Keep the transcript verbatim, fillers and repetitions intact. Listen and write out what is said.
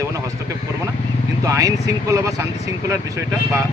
দেবো না, হস্তক্ষেপ করবো না। কিন্তু আইন শৃঙ্খলা বা শান্তি শৃঙ্খলার বিষয়টা বা।